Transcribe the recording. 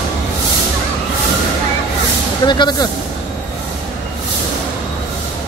നിക്ക് നിക്ക് നിക്ക്.